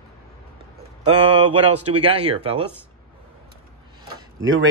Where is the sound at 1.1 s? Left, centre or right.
Centre.